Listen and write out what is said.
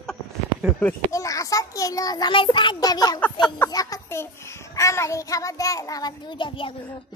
আশা কি হইলো, জামাই চারটা বিয়া করছে, হিসাব আছে। আমার এই খাবার দেয় না, আবার দুইটা বিয়া করবো।